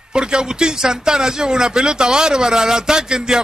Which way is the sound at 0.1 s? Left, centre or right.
Centre.